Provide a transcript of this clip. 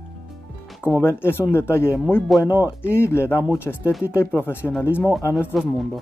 Como ven, es un detalle muy bueno y le da mucha estética y profesionalismo a nuestros mundos.